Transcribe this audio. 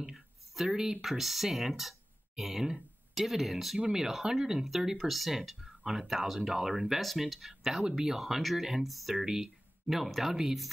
30% in dividends. So you would have made 130% on a $1,000 investment. That would be 130, no, that would be